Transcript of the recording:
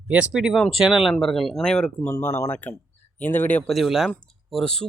SPD form channel நண்பர்கள் அனைவருக்கும் அன்பான வணக்கம். இந்த வீடியோ பதிவில் ஒரு